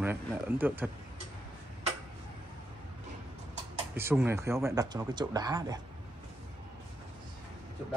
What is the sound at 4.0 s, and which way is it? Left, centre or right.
Speech, centre.